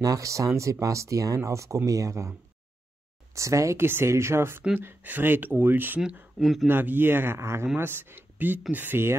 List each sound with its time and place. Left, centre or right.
0.0 s speech: right
3.3 s speech: right
6.3 s speech: centre
6.7 s speech: right